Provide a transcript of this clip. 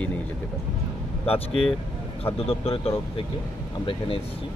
নিয়ে যেতে পারে। তো আজকে খাদ্য দপ্তরের তরফ থেকে আমরা এখানে এসেছি।